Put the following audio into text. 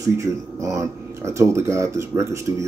Featured on I Told the God this record studio.